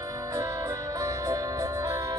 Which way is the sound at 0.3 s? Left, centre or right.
Right.